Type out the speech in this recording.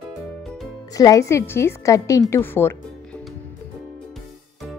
Sliced cheese cut into 4.